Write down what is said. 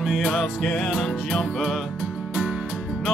Me oilskin and jumper.